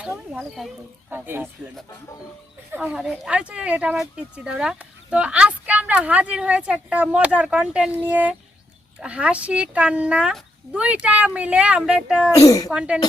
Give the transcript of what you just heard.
সবাই ভালো থাকবে। আরে আচ্ছা, এটা আমার পিচ্ছি দাওরা। তো আজকে আমরা হাজির হয়েছে একটা মজার কন্টেন্ট নিয়ে, হাসি কান্না দুইটা মিলে আমরা একটা কন্টেন্ট।